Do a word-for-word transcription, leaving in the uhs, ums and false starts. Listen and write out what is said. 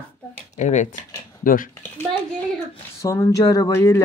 Evet. Dur. Ben geliyorum. Sonuncu arabayı.